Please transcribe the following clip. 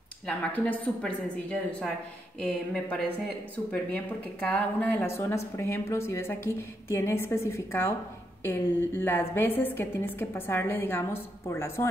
La máquina es súper sencilla de usar, me parece súper bien porque cada una de las zonas, por ejemplo, si ves aquí, tiene especificado las veces que tienes que pasarle, digamos, por la zona.